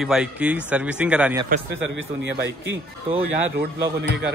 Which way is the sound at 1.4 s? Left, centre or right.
Right.